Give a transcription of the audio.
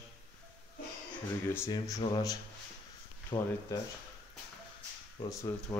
Şöyle göstereyim. Şuralar tuvaletler. Burası tuvalet.